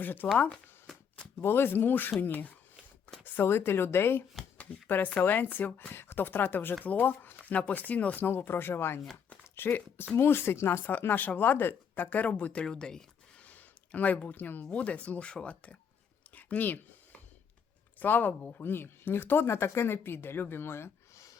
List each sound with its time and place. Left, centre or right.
0.0 s speech: left
0.5 s a sound: centre
1.4 s speech: left
8.2 s speech: left
10.8 s speech: left; by 13.4 s centre
13.4 s speech: left
16.3 s a sound: left
18.0 s speech: left
18.6 s speech: left